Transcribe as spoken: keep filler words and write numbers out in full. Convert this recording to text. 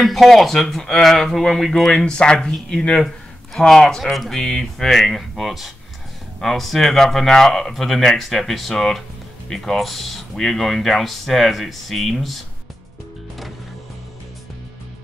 Important uh, for when we go inside the inner part of the thing, but I'll save that for now for the next episode, because we are going downstairs, it seems.